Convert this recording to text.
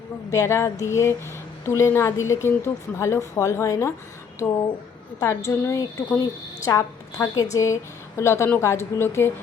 বেড়া দিয়ে তুলে না দিলে কিন্তু ভালো ফল হয় না। তো তার জন্যই একটুখানি চাপ থাকে যে লতানো গাছগুলোকে।